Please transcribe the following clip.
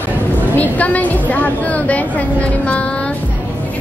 3日目にして初の電車に乗ります。